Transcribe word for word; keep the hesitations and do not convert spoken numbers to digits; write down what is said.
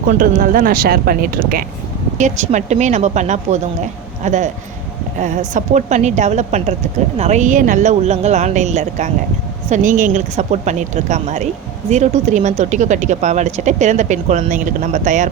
கொண்டதுனால தான் நான் ஷேர் பண்ணிகிட்ருக்கேன். முயற்சி மட்டுமே நம்ம பண்ணால் போதுங்க. அதை சப்போர்ட் பண்ணி டெவலப் பண்ணுறதுக்கு நிறைய நல்ல உள்ளங்கள் ஆன்லைனில் இருக்காங்க. ஸோ நீங்கள் எங்களுக்கு சப்போர்ட் பண்ணிகிட்ருக்கா மாதிரி zero to three month ஒட்டிக்கோ கட்டிக்கோ பாவாடை சட்டை பிறந்த பெண் குழந்தைங்களுக்கு நம்ம தயார்.